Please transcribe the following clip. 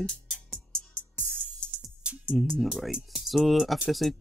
Right, so after